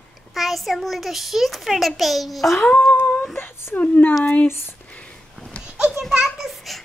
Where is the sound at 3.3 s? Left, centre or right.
Left.